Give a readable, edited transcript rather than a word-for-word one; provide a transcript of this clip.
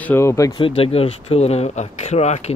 So Bigfoot Diggers pulling out a cracking